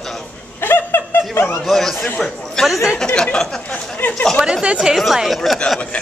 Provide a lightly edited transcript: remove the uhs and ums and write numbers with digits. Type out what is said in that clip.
T-bone will blow you super. What is it? What does it taste like?